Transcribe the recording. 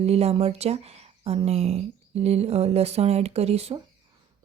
લીલા મરચાં અને લસણ એડ કરીશું.